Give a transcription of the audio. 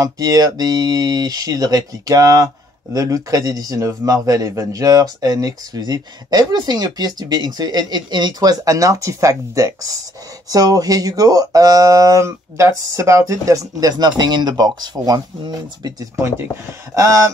Empire, the Shield Replica, the Loot Crate edition of Marvel Avengers, and exclusive. Everything appears to be included, and it was an artifact dex. So here you go. That's about it. There's nothing in the box for one. It's a bit disappointing.